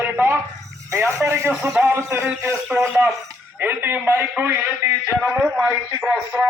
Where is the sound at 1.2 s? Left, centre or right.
Right.